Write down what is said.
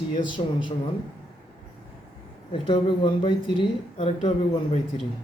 TS সমান সমান একটা হবে 1/3, আর একটা হবে 1/3।